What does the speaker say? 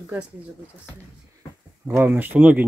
Газ не забудь оставить. Главное, что ноги.